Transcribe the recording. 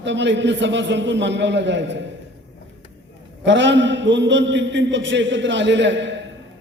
आता मला इथली सभा संपून माणगावला जायचं, कारण दोन दोन तीन तीन पक्ष एकत्र आलेले आहेत.